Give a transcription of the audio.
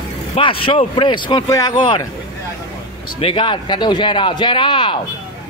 Baixou o preço, quanto foi agora? Obrigado, cadê o Geraldo? Geraldo!